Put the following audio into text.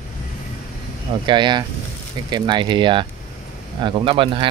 Ok ha. Cái kèm này thì cũng 8 inch.